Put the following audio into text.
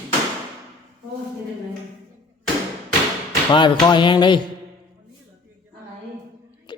โอ้ยเป็นยังไง ไปค่อยแห้งดิ อะไร